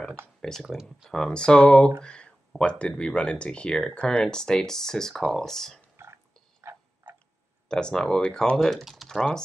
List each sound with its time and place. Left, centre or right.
0.4 s speech: centre
0.7 s speech: centre
1.3 s speech: centre
6.0 s a sound: right
7.6 s speech: centre
8.5 s speech: centre